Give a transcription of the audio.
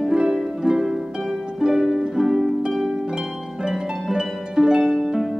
(no speech)